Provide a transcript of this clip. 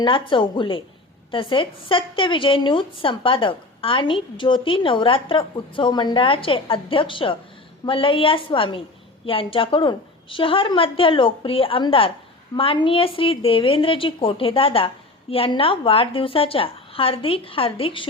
अण्णा चौघुले तसेच सत्यविजय न्यूज संपादक आणि ज्योती नवरात्र उत्सव मंडळाचे अध्यक्ष मलय्या स्वामी यांच्याकडून शहर मध्य लोकप्रिय आमदार माननीय श्री देवेंद्रजी कोठेदादा यांना वाढदिवसाच्या हार्दिक हार्दिक.